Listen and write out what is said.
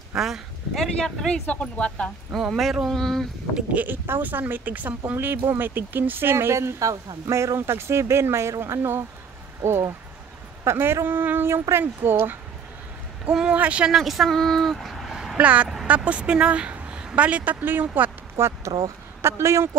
Ha? Area 3 sa Kunwata. Oh, mayroong tig 8,000, may tig 10,000, may tig 15, 7,000. Mayroong tag 7, mayroong ano. Oh. Mayroong yung friend ko, kumuha siya ng isang plot, tapos bali tatlo yung 4, tatlo yung.